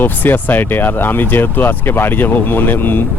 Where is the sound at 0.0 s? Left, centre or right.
Left.